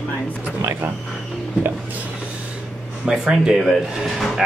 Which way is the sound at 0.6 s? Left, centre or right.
Right.